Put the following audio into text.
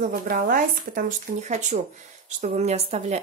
Снова бралась, потому что не хочу, чтобы у меня